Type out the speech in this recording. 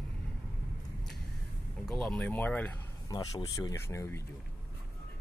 Главная мораль нашего сегодняшнего видео.